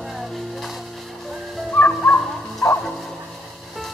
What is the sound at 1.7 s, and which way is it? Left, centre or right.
Music, left.